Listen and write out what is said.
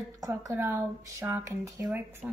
Crocodile, shark, and T-Rex one.